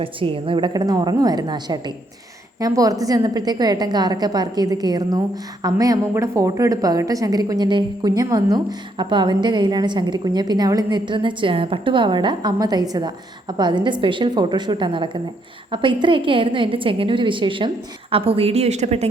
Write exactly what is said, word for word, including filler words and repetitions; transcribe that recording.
Stretch ചെയ്യുന്നു. ഇവിടെ കിടന്ന് ഉറങ്ങുമായിരുന്നു ആശാട്ടി. ഞാൻ പുറത്ത് ചെന്നപ്പോഴത്തേക്കും ഏട്ടൻ കാറൊക്കെ പാർക്ക് ചെയ്ത് കയറുന്നു. അമ്മയും അമ്മയും കൂടെ ഫോട്ടോ എടുപ്പാ കേട്ടോ. ശങ്കരിക്കുഞ്ഞിന്റെ കുഞ്ഞൻ വന്നു. അപ്പോൾ അവന്റെ കയ്യിലാണ് ശങ്കരിക്കുഞ്ഞ്. പിന്നെ അവൾ ഇന്ന് ഇട്ടിരുന്ന പട്ടുപാവാട അമ്മ തയ്ച്ചതാണ്. അപ്പോൾ അതിന്റെ സ്പെഷ്യൽ ഫോട്ടോഷൂട്ടാണ് നടക്കുന്നത്. അപ്പോൾ ഇത്രയൊക്കെയായിരുന്നു എന്റെ ചെങ്ങന്നൂർ വിശേഷം. അപ്പോൾ വീഡിയോ ഇഷ്ടപ്പെട്ടെങ്കിൽ.